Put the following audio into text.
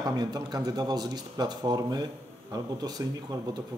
Pamiętam, kandydował z list Platformy albo do sejmiku, albo do